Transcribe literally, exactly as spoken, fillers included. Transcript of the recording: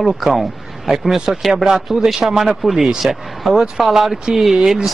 Malucão. Aí começou a quebrar tudo e chamaram a polícia. Aí outros falaram que eles